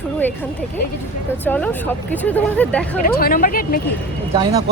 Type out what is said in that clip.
শুরু এখান থেকে। তো চলো সবকিছু তোমাদের দেখাবো। 6 নম্বর গেট নাকি? জানি না।